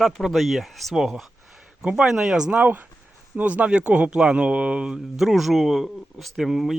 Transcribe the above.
Брат продає свого. Комбайна я знав, ну, знав якого плану. Дружу з тим.